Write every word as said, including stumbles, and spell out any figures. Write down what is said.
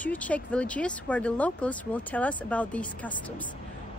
Two Czech villages where the locals will tell us about these customs.